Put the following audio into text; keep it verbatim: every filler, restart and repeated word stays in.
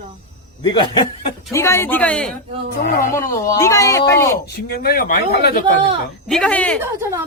네가 네가 해, 네가 해. 정말 반말하다. 와. 네가 해, 빨리. 신경나이가 많이 달라졌다니까. 네가 해. 하잖아.